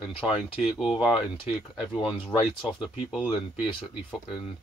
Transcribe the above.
and try and take over and take everyone's rights off the people and basically fucking